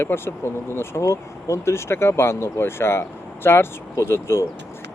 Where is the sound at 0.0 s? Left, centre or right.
Left.